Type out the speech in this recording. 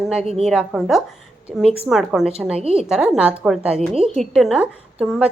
ಚೆನ್ನಾಗಿ ನೀರು ಹಾಕ್ಕೊಂಡು ಮಿಕ್ಸ್ ಮಾಡಿಕೊಂಡು ಚೆನ್ನಾಗಿ ಈ ಥರ ನಾದ್ಕೊಳ್ತಾ ಇದ್ದೀನಿ. ಹಿಟ್ಟನ್ನು ತುಂಬ.